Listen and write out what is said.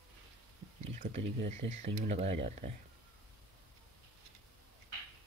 इसका तरीके से यूँ लगाया जाता है।